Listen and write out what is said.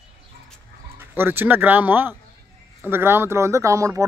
ஒரு சின்ன கிராமம். அந்த கிராமத்தில் வந்து காம்பவுண்ட் போட.